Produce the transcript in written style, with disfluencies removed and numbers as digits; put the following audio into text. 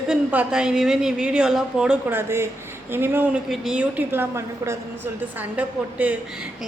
எதுக்குன்னு பார்த்தா இனிமேல் நீ வீடியோலாம் போடக்கூடாது, இனிமேல் உனக்கு நீ யூடியூப்லாம் பண்ணக்கூடாதுன்னு சொல்லிட்டு சண்டை போட்டு.